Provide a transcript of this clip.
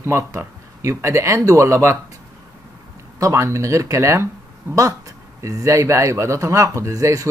بتمطر. يبقى ده and ولا but؟ طبعا من غير كلام but. إزاي بقى؟ يبقى ده تناقض. إزاي؟